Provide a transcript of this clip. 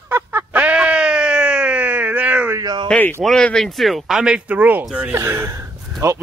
Hey, there we go. Hey, one other thing too. I make the rules. Dirty dude. Oh,